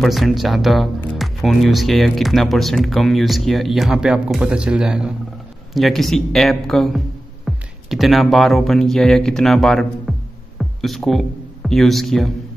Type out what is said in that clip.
Percent ज़्यादा phone use किया या कितना परसेंट कम यूज़ किया, यहाँ पे आपको पता चल जाएगा। या किसी ऐप का कितना बार ओपन किया या कितना बार उसको यूज़ किया।